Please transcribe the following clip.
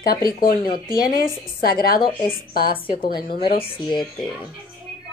Capricornio, tienes sagrado espacio con el número 7.